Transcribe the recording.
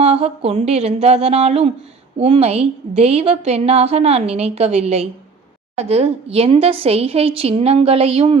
கொண்டிருந்ததனாலும் உம்மைத் தெய்வப் பெண்ணாக நான் நினைக்கவில்லை. உமது எந்தச் செய்கைச் சின்னங்களையும்.